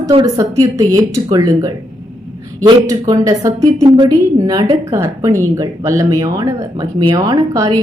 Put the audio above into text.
சத்தியத்தை ஏற்றுக்கொள்ளுங்கள். ஏற்றுக்கொண்ட சத்தியத்தின்படி நடக்க அர்ப்பணியுங்கள். வல்லமையானவர் மகிமையான காரியங்கள்.